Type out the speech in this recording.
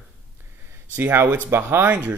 See how it's behind your